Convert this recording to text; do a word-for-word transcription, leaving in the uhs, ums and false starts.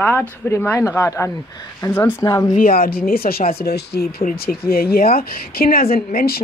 Rat, hör dir meinen Rat an. Ansonsten haben wir die nächste Scheiße durch die Politik. Yeah, yeah. Kinder sind Menschen.